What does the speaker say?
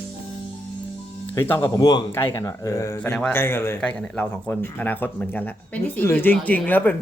เฮ้ยต้อมกับผม ม่วง ใกล้กันว่ะเออแสดงว่า ใกล้กันเลย ใกล้กันเนี่ยเราสองคนอนาคตเหมือนกันละ เป็นที่สี หรือจริง ๆ แล้วเป็น